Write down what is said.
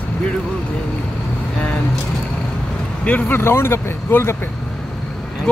Beautiful thing and beautiful round gappe, gol gappe.